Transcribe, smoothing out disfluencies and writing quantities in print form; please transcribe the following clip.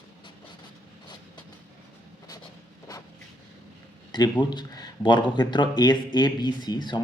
ত্রিভুজ বর্গক্ষেত্র SABC।